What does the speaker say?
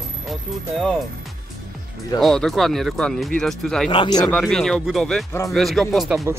O tutaj, o. Widać. O, dokładnie, dokładnie. Widać tutaj przebarwienie obudowy. Weź go postaw, bo